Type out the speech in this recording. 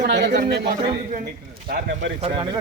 Sir number ఇచ్చాను.